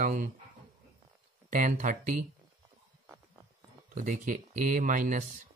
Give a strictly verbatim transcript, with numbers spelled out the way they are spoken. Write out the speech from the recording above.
हूँ ten thirty, तो देखिए ए माइनस।